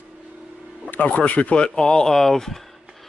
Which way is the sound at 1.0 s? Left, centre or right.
Left.